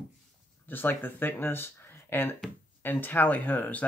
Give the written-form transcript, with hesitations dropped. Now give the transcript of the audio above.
Just like the thickness and tally-hos.